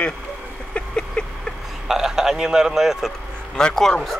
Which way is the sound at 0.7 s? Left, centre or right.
Centre.